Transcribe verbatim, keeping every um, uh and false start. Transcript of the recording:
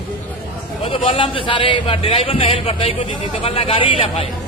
ওই তো বললাম যে স্যার, এবার ড্রাইভার না হেল্পার, তাই করে দিচ্ছি, তো না গাড়ি লাফায়।